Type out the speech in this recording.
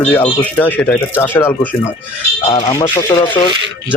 যে আলকুশিটা সেটা, এটা চাষের আলকুশি নয়। আর আমরা সচরাচর।